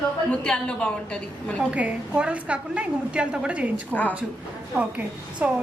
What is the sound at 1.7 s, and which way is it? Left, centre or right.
A woman's voice, centre.